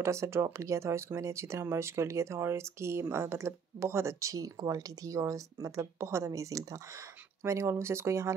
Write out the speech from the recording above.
छोटा सा ड्रॉप लिया था और इसको मैंने अच्छी तरह मर्ज कर लिया था और इसकी मतलब बहुत अच्छी क्वालिटी थी और मतलब बहुत अमेजिंग था। मैंने ऑलमोस्ट इसको यहाँ।